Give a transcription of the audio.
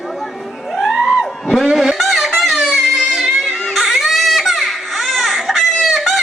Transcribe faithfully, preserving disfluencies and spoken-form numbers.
ಹೇ.